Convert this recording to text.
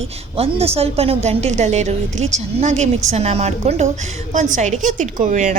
ಒಂದು ಸ್ವಲ್ಪನೂ ಗಂಟಿಲ್ದಲ್ಲೇ ಇರೋ ರೀತಿಲಿ ಚೆನ್ನಾಗಿ ಮಿಕ್ಸನ್ನು ಮಾಡಿಕೊಂಡು ಒಂದು ಸೈಡಿಗೆ ಎತ್ತಿಟ್ಕೊಬಿಡೋಣ.